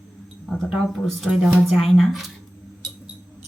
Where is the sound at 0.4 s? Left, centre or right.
Centre.